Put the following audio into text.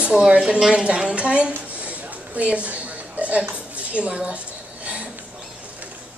For Good Morning Valentine. We have a few more left.